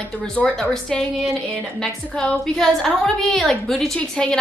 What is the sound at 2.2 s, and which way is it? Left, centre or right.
A woman's voice, centre.